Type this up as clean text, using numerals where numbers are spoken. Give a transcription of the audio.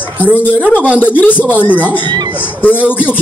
Arongera rero, bandanya urisobanura.